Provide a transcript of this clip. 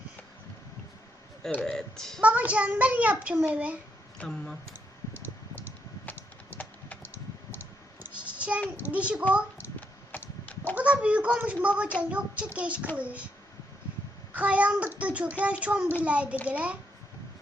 Evet. Babacan, ben yapacağım evi. Tamam. Sen dişi koy. O kadar büyük olmuş babacan, yok çık geç kalır. Kayanlık da çöker, zombiler de gelir.